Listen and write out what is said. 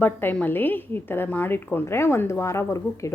ಟೈಮಲ್ಲಿ ಈ ಥರ ಮಾಡಿಟ್ಕೊಂಡ್ರೆ ಒಂದು ವಾರವರೆಗೂ.